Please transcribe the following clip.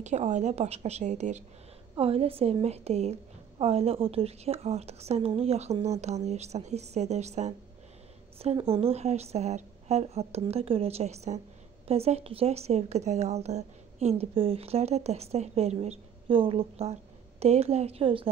Ki, ailə başqa şeydir. Ailə sevmək deyil. Ailə odur ki, artıq sən onu yaxından tanıyırsan, hiss edirsən. Sən onu hər səhər, hər addımda görəcəksən. Bəzək-düzək sevgidə qaldı. İndi böyüklər də dəstək vermir, yorulublar. Deyirlər ki, özləri.